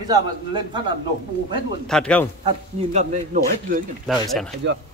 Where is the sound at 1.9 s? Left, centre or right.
Centre.